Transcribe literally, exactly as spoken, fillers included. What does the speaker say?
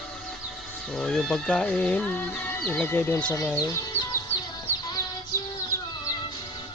So yung pagkain, ilagay doon sa may.